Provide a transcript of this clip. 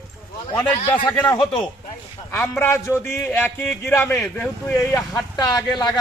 অনেক বেচা কেনা হতো। আমরা যদি একই গ্রামে, যেহেতু এই হাটটা আগে লাগা।